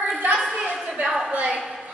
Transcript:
For Dusty, it's about like.